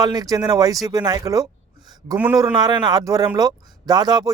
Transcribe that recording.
కాలనీకి చెందిన వైసీపీ నాయకులు గుమ్మనూరు నారాయణ ఆధ్వర్యంలో దాదాపు